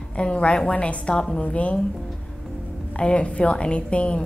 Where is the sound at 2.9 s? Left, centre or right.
Left.